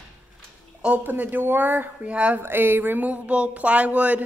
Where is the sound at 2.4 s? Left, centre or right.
Right.